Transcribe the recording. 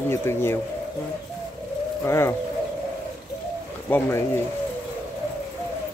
Nhiều từ nhiều. Phải không? Bông này cái gì?